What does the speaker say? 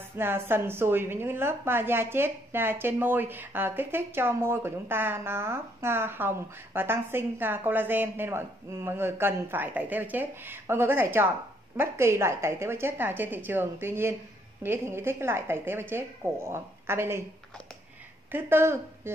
Sần sùi với những lớp da chết trên môi, kích thích cho môi của chúng ta nó hồng và tăng sinh collagen, nên mọi người cần phải tẩy tế bào chết. Mọi người có thể chọn bất kỳ loại tẩy tế bào chết nào trên thị trường, tuy nhiên Nghĩa thì Nghĩa thích cái loại tẩy tế bào chết của Abeli. Thứ tư.